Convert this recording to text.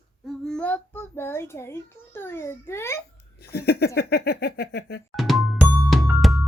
엄마 아빠 말 잘 들어야 돼. 그치?